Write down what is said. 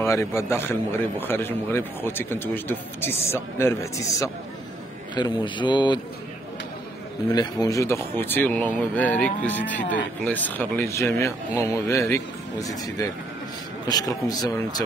المغاربة داخل المغرب وخارج المغرب. خوتي كنتواجدوا في تيسا، الأربع تيسا، خير موجود، المليح موجود اخوتي، اللهم بارك وزيد في ذلك، الله يسخر للجميع، اللهم بارك وزيد في ذلك. كنشكركم بزاف على المتابعة.